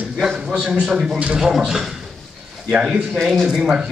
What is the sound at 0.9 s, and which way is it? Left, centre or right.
Speech, centre.